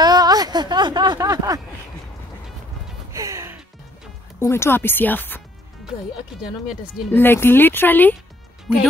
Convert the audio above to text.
Umetoa wapi siafu? Guy, akijana mimi hata sijui. Like literally we